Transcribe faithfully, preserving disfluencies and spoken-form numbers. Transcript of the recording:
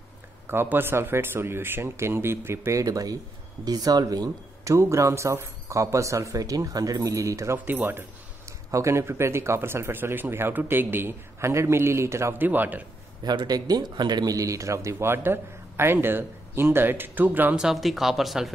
Copper sulfate solution can be prepared by dissolving two grams of copper sulfate in one hundred milliliter of the water. How can we prepare the copper sulfate solution? We have to take the one hundred milliliter of the water. We have to take the one hundred milliliter of the water, and uh, in that two grams of the copper sulfate.